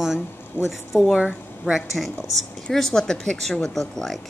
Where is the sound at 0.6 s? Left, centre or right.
Left.